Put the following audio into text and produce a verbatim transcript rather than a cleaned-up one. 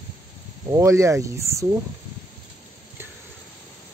Olha isso.